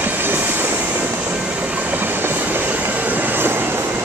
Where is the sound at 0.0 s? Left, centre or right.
Right.